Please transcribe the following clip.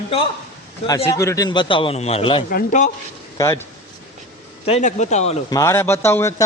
આ સિક્યુરિટીને બતાવવાનું મારે, લાય. ઘંટો. કાઢ. તઈને બતાવવાનું. મારે બતાવવું એક.